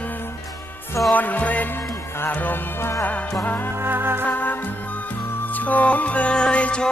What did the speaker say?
ซ่อนเร้นอารมณ์ว่าความ ชมเอ่ยช